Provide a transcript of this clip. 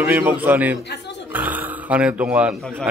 주미 목사님 한 해 동안.